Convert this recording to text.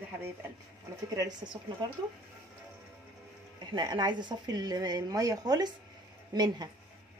يا حبايب قلبي. على فكرة لسه سخنة برضو، أنا عايزه اصفي المية خالص منها.